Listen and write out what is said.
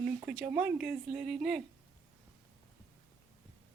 Onun kocaman gözlerini.